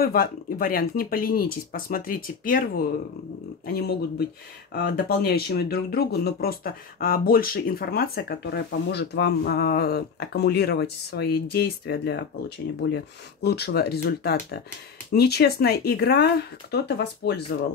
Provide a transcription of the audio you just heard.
Вариант, не поленитесь, посмотрите первую. Они могут быть дополняющими друг другу, но просто больше информация, которая поможет вам аккумулировать свои действия для получения более лучшего результата. Нечестная игра, кто-то воспользовался.